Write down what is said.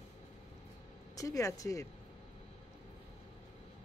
집이야, 집.